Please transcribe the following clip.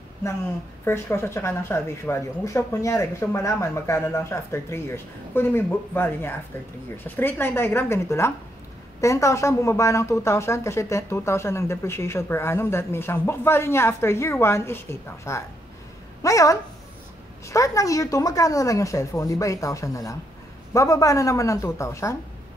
Ng first cost at saka ng salvage value. Kung gusto, kunyari, gusto malaman magkano lang siya after 3 years, kunin mo yung book value niya after 3 years. Sa straight line diagram, ganito lang. 10,000 bumaba ng 2,000 kasi 2,000 ng depreciation per annum. That means ang book value niya after year 1 is 8,000. Ngayon, start ng year 2, magkano na lang yung cellphone? Di ba 8,000 na lang? Bababa na naman ng 2,000.